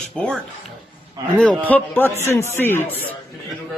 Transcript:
Sport. And it'll put butts in seats.